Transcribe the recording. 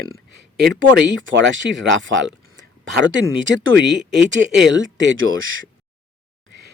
এরপরেই ফরাসি রাফাল, ভারতের নিজের তৈরি HAL Tejas.